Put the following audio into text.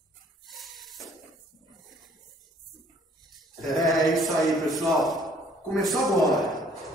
É isso aí, pessoal. Começou agora.